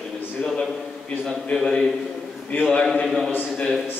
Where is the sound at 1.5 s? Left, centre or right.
Centre.